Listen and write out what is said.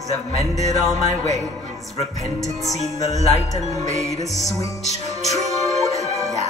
I've mended all my ways, repented, seen the light and made a switch. True, yeah.